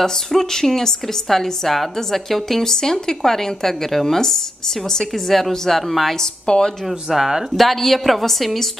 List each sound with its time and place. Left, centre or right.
0.0 s a woman's voice: centre
6.4 s a woman's voice: left
6.9 s speech: centre
7.5 s a woman's voice: centre